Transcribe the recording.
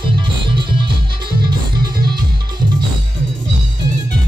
(no speech)